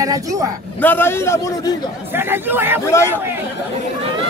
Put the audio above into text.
Anajua. Na Raila Amolo Odinga. Anajua yeye mwenyewe.